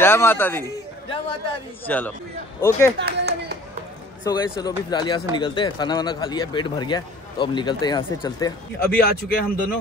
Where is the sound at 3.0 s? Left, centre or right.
Right.